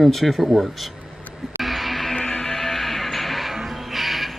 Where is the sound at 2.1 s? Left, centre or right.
Left.